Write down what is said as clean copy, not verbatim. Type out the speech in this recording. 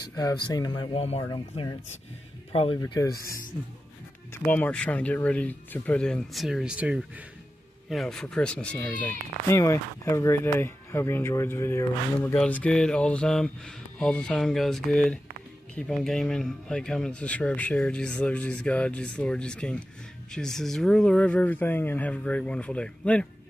I've seen them at Walmart on clearance, probably because Walmart's trying to get ready to put in Series 2, you know, for Christmas and everything. Anyway, have a great day. Hope you enjoyed the video. Remember, God is good all the time. All the time, God is good. Keep on gaming. Like, comment, subscribe, share. Jesus loves Jesus, God, Jesus Lord, Jesus King. Jesus is ruler of everything, and have a great, wonderful day. Later.